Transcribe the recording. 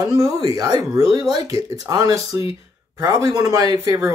Movie. I really like it. It's honestly probably one of my favorite